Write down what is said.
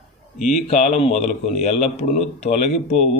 ఈ కాలం మొదలుకొని ఎల్లప్పుడూ తొలగిపోవు.